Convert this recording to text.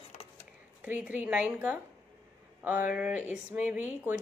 339 का, और इसमें भी कोई।